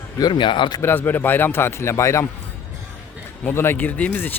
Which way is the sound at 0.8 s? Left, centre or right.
Left.